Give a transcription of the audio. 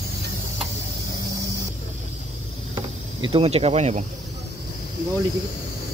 Itu ngecek apanya, Bang? Oli sedikit.